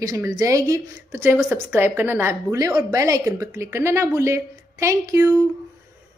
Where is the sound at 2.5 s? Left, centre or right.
Right.